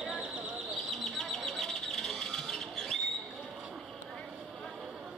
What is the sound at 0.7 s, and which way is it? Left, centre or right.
Bird, centre.